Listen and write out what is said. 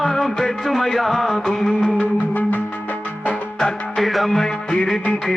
வேற்றுமையாகும். தட்டிடமை இறுதி.